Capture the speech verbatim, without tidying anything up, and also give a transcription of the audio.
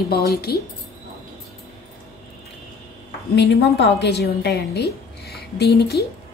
ఈ బౌల్కి మినిమం పావు కేజీ ఉంటాయండి. దీనికి.